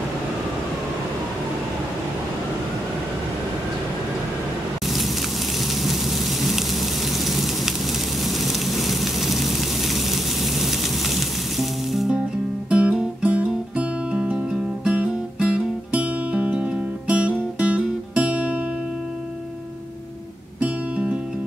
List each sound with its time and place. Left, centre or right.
7.2 s a sound: centre
12.6 s music: centre
20.6 s music: centre